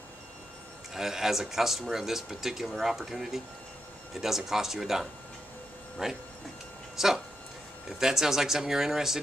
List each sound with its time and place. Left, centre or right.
0.9 s speech: centre